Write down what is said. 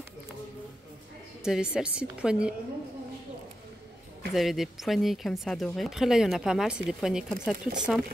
Vous avez celle-ci de poignée. Vous avez des poignées comme ça dorées. Après là, il y en a pas mal. C'est des poignées comme ça toutes simples.